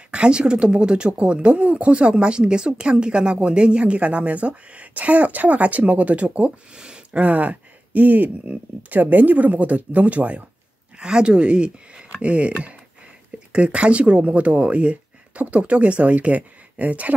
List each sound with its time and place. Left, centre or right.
0.1 s speech: centre
7.2 s speech: right
11.0 s speech: centre